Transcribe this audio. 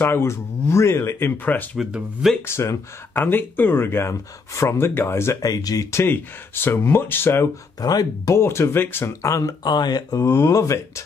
I was really impressed with the Vixen and the Uragan from the guys at AGT. So much so that I bought a Vixen and I love it.